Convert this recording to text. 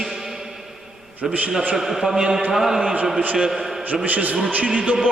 Żeby się na przykład upamiętali, żeby się zwrócili do Boga.